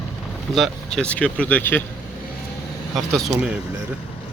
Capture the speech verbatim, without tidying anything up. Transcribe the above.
Bu da Kesikköprü'deki hafta sonu evleri.